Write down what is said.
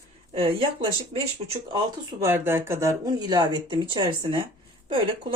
Yaklaşık 5,5-6 su bardağı kadar un ilave ettim içerisine. Böyle